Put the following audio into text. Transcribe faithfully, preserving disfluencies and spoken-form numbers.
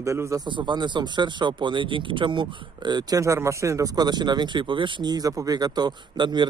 Modelu zastosowane są szersze opony, dzięki czemu ciężar maszyny rozkłada się na większej powierzchni i zapobiega to nadmiernemu